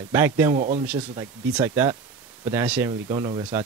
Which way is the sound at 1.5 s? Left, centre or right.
Centre.